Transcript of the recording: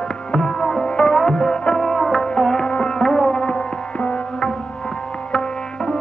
(no speech)